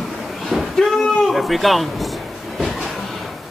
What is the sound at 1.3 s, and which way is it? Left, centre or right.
Speech, centre.